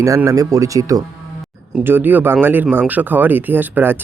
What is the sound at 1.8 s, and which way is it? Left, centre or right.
Speech, right.